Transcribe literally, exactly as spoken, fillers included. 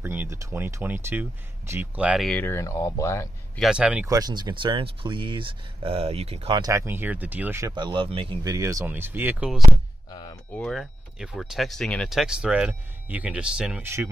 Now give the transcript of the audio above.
Bring you the twenty twenty-two Jeep Gladiator in all black. If you guys have any questions or concerns, please, uh, you can contact me here at the dealership. I love making videos on these vehicles. Um, or if we're texting in a text thread, you can just send me, shoot